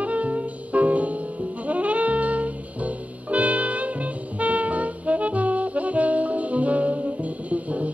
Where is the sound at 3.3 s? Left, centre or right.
Right.